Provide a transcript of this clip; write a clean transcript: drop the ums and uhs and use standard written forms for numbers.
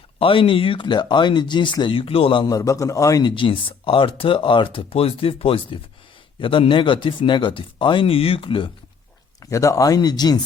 Aynı yükle, aynı cinsle yüklü olanlar, bakın aynı cins, artı artı, pozitif pozitif ya da negatif negatif. Aynı yüklü ya da aynı cins.